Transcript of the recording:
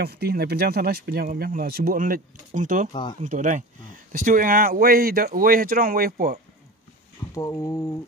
Ti, nai pynjang than ras pynjang biang na shu buh leit kumto. Kumto dei. Te shu ïa nga wei da, wei hajrong wei hapoh. Hapoh u.